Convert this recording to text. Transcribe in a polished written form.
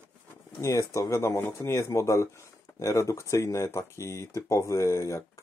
Nie jest to, wiadomo, no to nie jest model redukcyjny, taki typowy jak